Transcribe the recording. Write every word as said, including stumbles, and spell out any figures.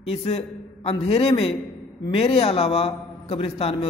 इस अंधेरे में मेरे अलावा कब्रिस्तान में।